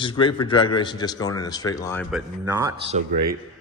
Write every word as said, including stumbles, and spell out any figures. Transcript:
This is great for drag racing, just going in a straight line, but not so great.